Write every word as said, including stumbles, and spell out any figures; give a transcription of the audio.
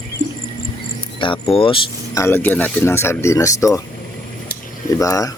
Tapos, alagyan natin ng sardinas to. Diba?